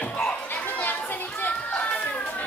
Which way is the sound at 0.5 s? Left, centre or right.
Left.